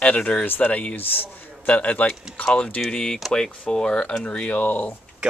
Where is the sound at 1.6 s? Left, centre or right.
Left.